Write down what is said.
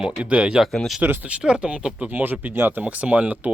Іде як і на 404, тобто може підняти максимально.